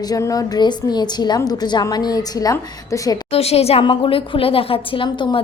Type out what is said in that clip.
জন্য ড্রেস নিয়েছিলাম, দুটো জামা নিয়েছিলাম। তো সেই জামাগুলোই খুলে দেখাচ্ছিলাম তোমাদের।